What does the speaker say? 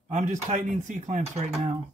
I'm just tightening C-clamps right now.